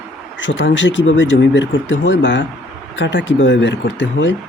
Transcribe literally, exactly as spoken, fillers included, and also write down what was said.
শতাংশে কিভাবে জমি বের করতে হয় বা কাটা কিভাবে বের করতে হয়।